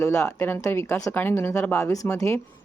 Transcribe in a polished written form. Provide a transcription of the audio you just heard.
त्यानंतर विकासकाने 2022मध्ये.